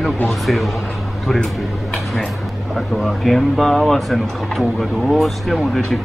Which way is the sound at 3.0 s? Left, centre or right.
Centre.